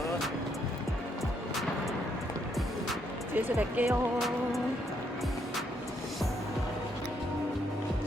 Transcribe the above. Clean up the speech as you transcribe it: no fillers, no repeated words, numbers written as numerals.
뒤에서 뵐게요.